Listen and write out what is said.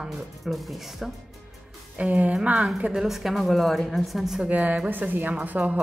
L'ho visto, ma anche dello schema colori, nel senso che questa si chiama Soho.